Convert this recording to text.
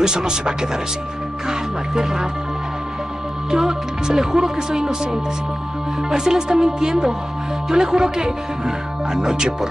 Eso no se va a quedar así. Cálmate, Rafa. Yo se le juro que soy inocente, señor. Marcela está mintiendo. Yo le juro que... Anoche por